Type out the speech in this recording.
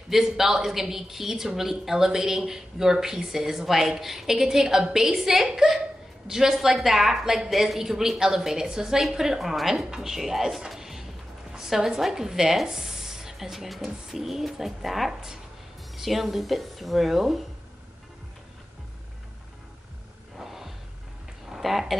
This belt is gonna be key to really elevating your pieces. Like, it can take a basic dress like that, like this, you can really elevate it. So this is how you put it on. Let me show you guys. So it's like this, as you guys can see, it's like that. So you're gonna loop it through that, and